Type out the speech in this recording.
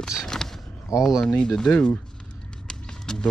All I need to do, the